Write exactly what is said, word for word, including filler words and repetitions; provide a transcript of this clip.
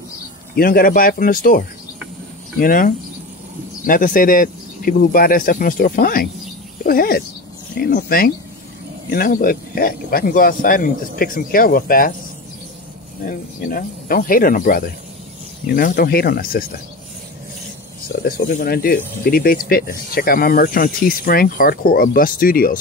You don't gotta buy it from the store, you know? Not to say that people who buy that stuff from the store, fine. Go ahead. Ain't no thing. You know, but heck, if I can go outside and just pick some kale real fast, then, you know, don't hate on a brother. You know, don't hate on a sister. So that's what we're gonna do. Bitty Bates Fitness. Check out my merch on Teespring, Hardcore or Bust Studios.